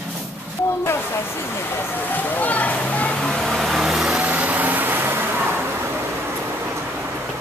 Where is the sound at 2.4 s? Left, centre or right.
Left.